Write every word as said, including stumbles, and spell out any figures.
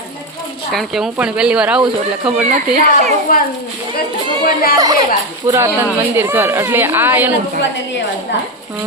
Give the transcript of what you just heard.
કારણ કે હું પણ પહેલી વાર આવું છું એટલે ખબર નથી. પુરાતન મંદિર ઘર એટલે આ એનું.